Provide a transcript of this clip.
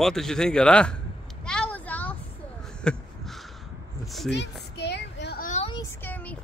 What did you think of that? That was awesome. Let's see. It didn't scare me. It only scared me.